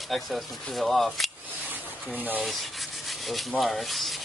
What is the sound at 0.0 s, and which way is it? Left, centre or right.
Speech, centre.